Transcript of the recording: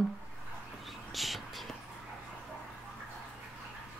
Cheeky.